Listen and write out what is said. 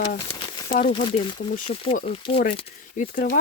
пару годин, тому що пори відкриваються.